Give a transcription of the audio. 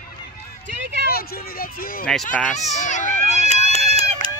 Nice pass.